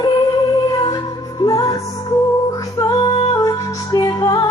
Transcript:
W blasku chwały śpiewa.